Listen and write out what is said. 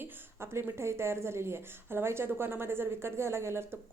आपली मिठाई तयार झालेली आहे. हलवाईच्या दुकानामध्ये जर विकत घ्यायला गेलं तर.